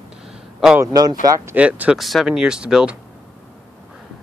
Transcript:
Oh, known fact, it took 7 years to build.